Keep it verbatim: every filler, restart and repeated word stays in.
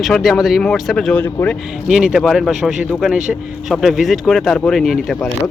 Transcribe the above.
Short দিয়ে আমাদের imo হোয়াটসঅ্যাপে যোগাযোগ করে নিয়ে নিতে পারেন বা সরাসরি দোকানে এসে সবটা ভিজিট করে তারপরে নিয়ে নিতে পারেন।